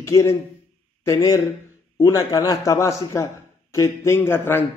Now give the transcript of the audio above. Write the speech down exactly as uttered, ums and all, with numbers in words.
Quieren tener una canasta básica que tenga tranquilidad.